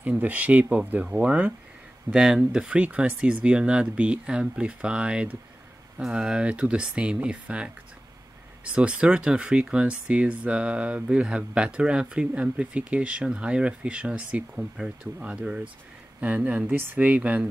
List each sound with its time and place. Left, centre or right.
0.2 s speech: centre